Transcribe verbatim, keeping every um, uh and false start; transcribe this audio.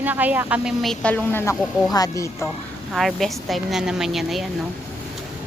Na kaya kami may talong na nakukuha dito. Harvest time na naman yan. Ayan, no.